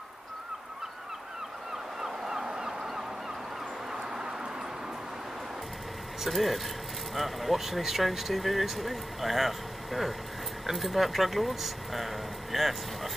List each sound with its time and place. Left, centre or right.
2.0 s a sound: centre
2.4 s honk: right
6.2 s speech: centre